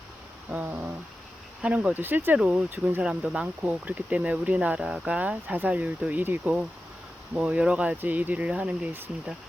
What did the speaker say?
하는 거죠. 실제로 죽은 사람도 많고 그렇기 때문에 우리나라가 자살률도 1위고 뭐 여러 가지 1위를 하는 게 있습니다.